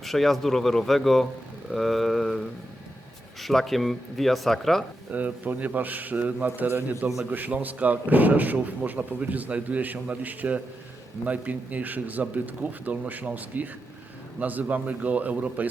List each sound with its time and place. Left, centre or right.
0.0 s speech: centre
5.1 s speech: right